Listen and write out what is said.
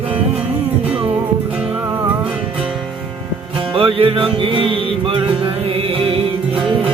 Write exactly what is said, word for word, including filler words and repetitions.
Bajrangi બળદે.